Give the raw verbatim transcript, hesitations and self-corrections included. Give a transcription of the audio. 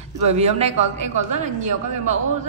Bởi vì hôm nay có em có rất là nhiều các cái mẫu.